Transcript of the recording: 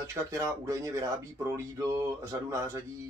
Značka, která údajně vyrábí pro Lidl řadu nářadí.